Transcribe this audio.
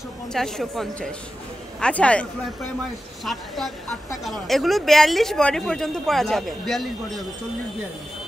450। আচ্ছা, প্রায় 7টা 8টা কালার। এগুলো 42 বডি পর্যন্ত পরা যাবে। 42 বডি হবে, 40 42।